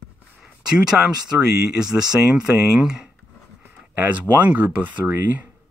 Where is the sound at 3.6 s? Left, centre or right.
Right.